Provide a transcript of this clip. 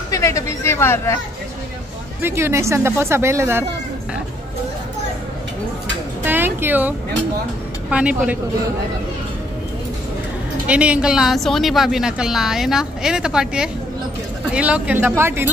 ಬಿಸಿ ಮಾರ್ರೆ. Q nation ಹೊಸ ಬೇಲೆದಾರ್. Thank you. Panipuri ಕೊಡು. ಏನೇ ಎಂಕಲ್ನ ಸೋನಿ ಬಾಬಿ ನಕಲ್ನ ಏನ ಏನಾಯ್ತ ಪಾರ್ಟಿ? ಇಲ್ಲೋಕೆಲ್ದ ಪಾರ್ಟಿ.